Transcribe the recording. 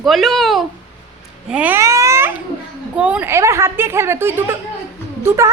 গোলু, হ্যাঁ গৌন, এবার হাত দিয়ে খেলবে। তুই দুটো দুটো।